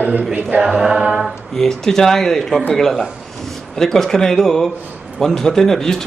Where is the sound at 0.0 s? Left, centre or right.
Right.